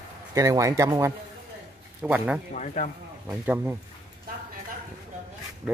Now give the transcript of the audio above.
Cây này ngoài 100 không anh? Cái hoành đó. Ngoài 100. Ngoài 100 thôi.